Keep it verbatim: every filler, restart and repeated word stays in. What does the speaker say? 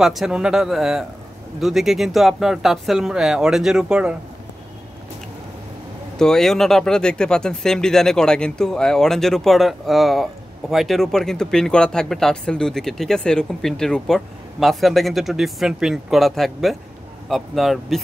পাচ্ছেন ওনাটার দুদিকে কিন্তু আপনার টাপসেল অরেঞ্জের উপর। তো এই ওনাটা আপনারা দেখতে পাচ্ছেন সেম ডিজাইনে করা, কিন্তু অরেঞ্জের উপর হোয়াইটের উপর কিন্তু প্রিন্ট করা থাকবে টার্সেল দুদিকে, ঠিক আছে? এরকম প্রিন্টের উপর মাঝখানটা কিন্তু একটু ডিফারেন্ট প্রিন্ট করা থাকবে আপনার।